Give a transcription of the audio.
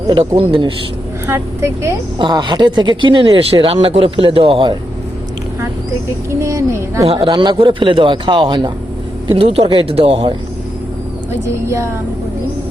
এটা কোন জিনিস? হাট থেকে। হাটে থেকে কিনে নিয়ে এসে রান্না করে ফেলে দেওয়া হয়। হাট থেকে কিনে এনে রান্না করে ফেলে দেওয়া হয়, খাওয়া হয় না, কিন্তু তরকারিতে দেওয়া হয়। ওই যে ইয়া আমি বলি।